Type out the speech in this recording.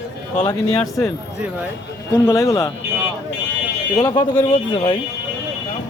কলা কি নিয়ে আসছেন? জি ভাই। কোন কলা এগুলা? এগুলা কত করে বলতেছে ভাই?